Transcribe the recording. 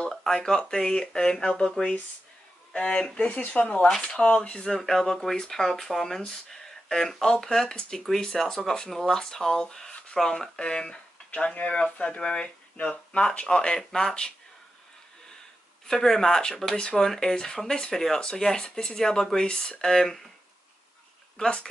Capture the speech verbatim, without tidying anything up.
I got the um, elbow grease. Um, this is from the last haul. This is the elbow grease Power Performance um, all-purpose degreaser. That's what I got from the last haul from um, January or February. No, March or April, March. February, March. But this one is from this video. So yes, this is the elbow grease um, glass